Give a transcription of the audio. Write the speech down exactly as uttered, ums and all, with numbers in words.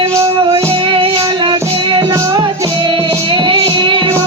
એવો એ અલબેલો છે.